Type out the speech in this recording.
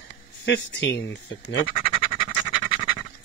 15, nope.